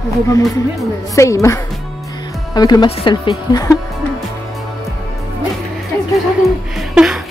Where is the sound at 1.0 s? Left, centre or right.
Centre.